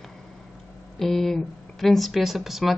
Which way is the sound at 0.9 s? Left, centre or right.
Centre.